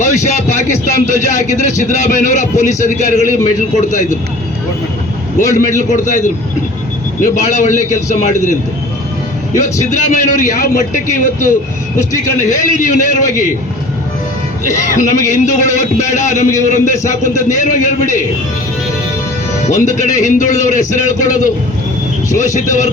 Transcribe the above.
ಬಹುಶಃ ಪಾಕಿಸ್ತಾನ ಧ್ವಜ ಹಾಕಿದ್ರೆ ಸಿದ್ದರಾಮಯ್ಯನವರು ಆ ಪೊಲೀಸ್ ಅಧಿಕಾರಿಗಳಿಗೆ ಮೆಡಲ್ ಕೊಡ್ತಾ ಇದ್ರು, ಗೋಲ್ಡ್ ಮೆಡಲ್ ಕೊಡ್ತಾ ಇದ್ರು, ನೀವು ಬಹಳ ಒಳ್ಳೆ ಕೆಲಸ ಮಾಡಿದ್ರಿ ಅಂತ. ಇವತ್ತು ಸಿದ್ದರಾಮಯ್ಯನವ್ರಿಗೆ ಯಾವ ಮಟ್ಟಕ್ಕೆ ಇವತ್ತು ಪುಷ್ಟೀಕರಣ ಹೇಳಿ ನೀವು ನೇರವಾಗಿ, ನಮಗೆ ಹಿಂದೂಗಳು ಓಟ್ ಬೇಡ, ನಮಗೆ ಇವರೊಂದೇ ಸಾಕು ಅಂತ ನೇರವಾಗಿ ಹೇಳ್ಬಿಡಿ. ಒಂದು ಕಡೆ ಹಿಂದುಳಿದವರ ಹೆಸರು ಹೇಳ್ಕೊಳ್ಳೋದು, ಶೋಷಿತ ವರ್ಗ.